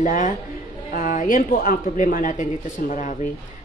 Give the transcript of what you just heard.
Yan po ang problema natin dito sa Marawi.